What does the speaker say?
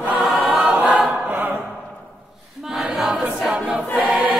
Power. My lover's got no fame.